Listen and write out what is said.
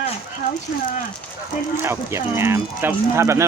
เท้าชาเส้นเลือด ข้าวเกรียบงาม แต่ถ้าแบบนั้น